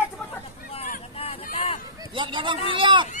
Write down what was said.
Lihat gadang, lihat.